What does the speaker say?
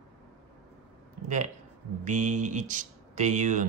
で、B1 っていう。